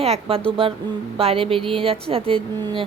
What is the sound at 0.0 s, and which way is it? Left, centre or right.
A woman's voice, right.